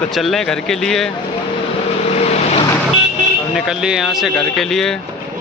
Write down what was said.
तो चल रहे हैं घर के लिए, हम निकल लिए यहाँ से घर के लिए।